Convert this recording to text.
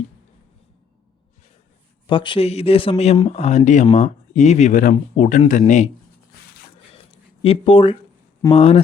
പക്ഷേ ഇതേ സമയം ആൻറ്റിയമ്മ ഈ വിവരം ഉടൻ തന്നെ ഇപ്പോൾ.